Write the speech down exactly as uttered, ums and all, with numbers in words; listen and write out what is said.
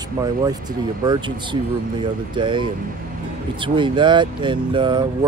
My wife to the emergency room the other day, and between that and uh,